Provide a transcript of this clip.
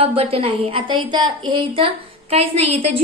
Button आहे. आता इथं काहीच नाही, इथं.